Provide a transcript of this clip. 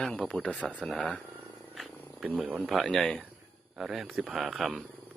ทางพระพุทธศาสนา เป็นมื้อวันพระใหญ่ แรม 15 ค่ำ